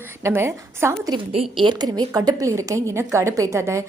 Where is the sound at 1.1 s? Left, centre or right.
Right.